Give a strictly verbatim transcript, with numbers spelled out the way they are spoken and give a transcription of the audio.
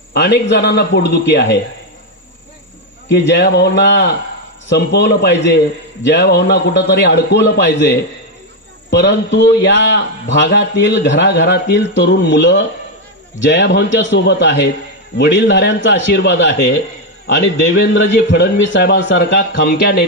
अनेक जणांना पोटदुखी आहे की जयाभाऊंना संपवलं पाहिजे, जयाभाऊंना कुठंतरी अडकवलं पाहिजे, परंतु या भागातील घराघरातील तरुण मुलं जयाभाऊंच्या सोबत आहेत, वडीलधाऱ्यांचा आशीर्वाद आहे आणि देवेंद्रजी फडणवीस साहेबांसारखा खमक्या.